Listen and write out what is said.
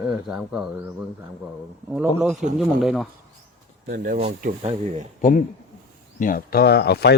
เออ 39 เบิ่ง 39 โอ้ เราเห็นอยู่หม่องใดเนาะ นั่นเดี๋ยวมองจุ่มทางพี่เลย ผม เนี่ย ถ้าเอาไฟ